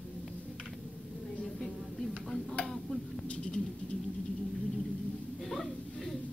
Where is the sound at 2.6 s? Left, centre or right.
Centre.